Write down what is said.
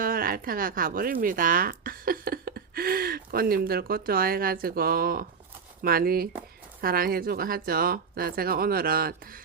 앓다가 가버립니다. 꽃님들 꽃 좋아해가지고 많이 사랑해주고 하죠. 자, 제가 오늘은